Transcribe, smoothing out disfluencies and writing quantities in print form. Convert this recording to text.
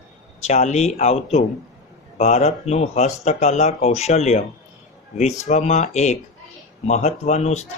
ચાલી આવતું ભારતનું હસ્તકલા કૌશલ્ય વિશ્વમાં એક મહત્ત્વનું.